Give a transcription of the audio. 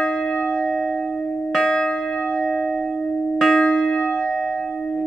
(no speech)